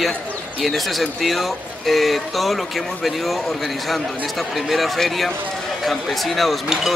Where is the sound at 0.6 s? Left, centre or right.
Centre.